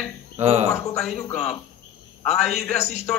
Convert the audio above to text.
Colocou as contas aí no campo. Aí dessa história.